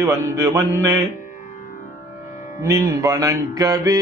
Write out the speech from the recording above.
வந்து மன்னு நின் வணங்கவே.